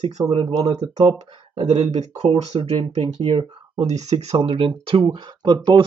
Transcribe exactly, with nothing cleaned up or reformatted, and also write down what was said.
six hundred one at the top and a little bit coarser jimping here on the six hundred two. But both